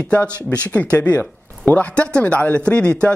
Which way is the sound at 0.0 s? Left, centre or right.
Left.